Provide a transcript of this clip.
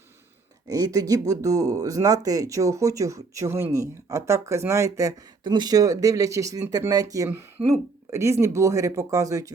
І тоді буду знати, чого хочу, чого ні. А так, знаєте, тому що, дивлячись в інтернеті, ну, різні блогери показують.